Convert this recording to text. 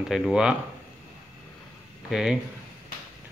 Lantai 2. Oke.